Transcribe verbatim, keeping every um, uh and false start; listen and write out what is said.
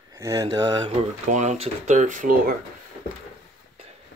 And uh, we're going on to the third floor.